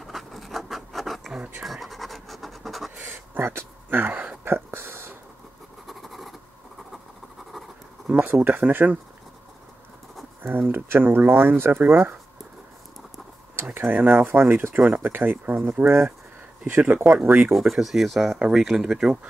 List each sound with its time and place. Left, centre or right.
0.0 s scratch: centre
3.1 s a sound: right
4.5 s a sound: right
5.9 s scratch: centre
8.1 s a sound: right
8.5 s speech: right
10.4 s speech: right
13.8 s speech: right
14.2 s speech: right
17.6 s speech: centre